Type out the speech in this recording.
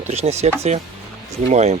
Внутрішня секція. Знімаємо.